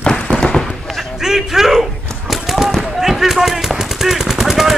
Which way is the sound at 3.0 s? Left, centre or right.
Centre.